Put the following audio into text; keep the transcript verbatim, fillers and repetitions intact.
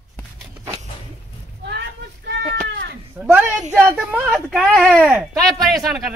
बड़े इज्जत मात का है? काय परेशान कर।